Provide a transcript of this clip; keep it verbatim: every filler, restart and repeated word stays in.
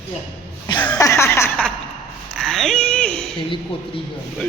થેલી કોતરી.